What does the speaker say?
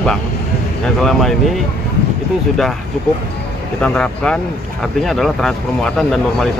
Bank yang selama ini itu sudah cukup kita terapkan, artinya adalah transfer muatan dan normalisasi.